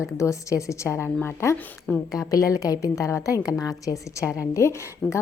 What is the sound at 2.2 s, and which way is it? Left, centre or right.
A woman's voice, left.